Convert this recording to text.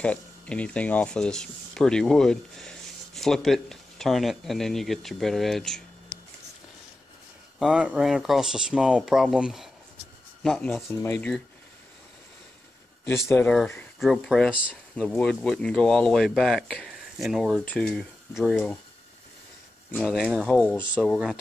Cut anything off of this pretty wood, flip it, turn it, and then you get your better edge. Alright, ran across a small problem, not nothing major, just that our drill press, the wood wouldn't go all the way back in order to drill, the inner holes. So we're going to have